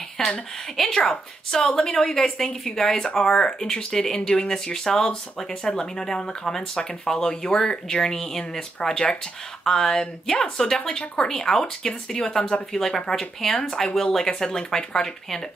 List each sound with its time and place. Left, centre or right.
0.2 s speech: centre